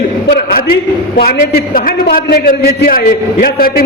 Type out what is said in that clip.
पण आधी पाण्याची तहान भागणे गरजेची आहे. यासाठी.